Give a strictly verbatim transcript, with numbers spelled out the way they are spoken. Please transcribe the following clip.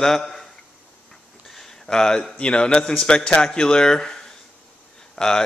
Up. Uh, you know, nothing spectacular. Uh,